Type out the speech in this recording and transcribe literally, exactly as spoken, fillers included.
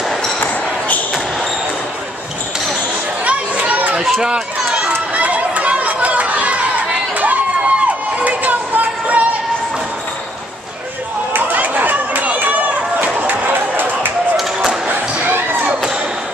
Nice shot.